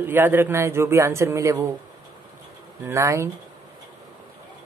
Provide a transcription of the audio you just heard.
याद रखना है, जो भी आंसर मिले वो 9।